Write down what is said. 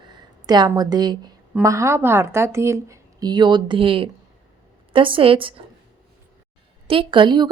त्यामध्ये महाभारतातील योद्धे तसेच ते कलयुग.